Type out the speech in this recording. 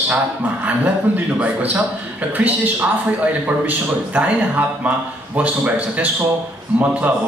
साथमा हामीलाई पनि दिनुभएको छ र ख्रीष्ट येशू आफै अहिले परमेश्वरको दाहिने हातमा बस्नुभएको छ। त्यसको मतलब।